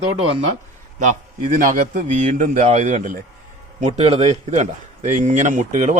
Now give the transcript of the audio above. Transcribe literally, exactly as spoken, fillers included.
വന്നാൽ ദാ ഇതിനകത്ത് വീണ്ടും ദാ ഇത് കണ്ടില്ലേ മുട്ടുകൾ, ദേ ഇത് കണ്ട, ദേ ഇങ്ങനെ മുട്ടുകൾ.